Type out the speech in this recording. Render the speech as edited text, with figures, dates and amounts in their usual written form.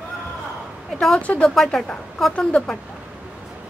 এটা হচ্ছে দোপাট্টাটা, কটন দোপাট্টা।